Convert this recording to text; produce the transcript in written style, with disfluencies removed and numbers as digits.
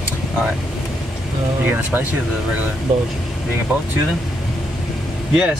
All right. You getting the spicy or the regular? Both. You getting both? Two of them? Yes.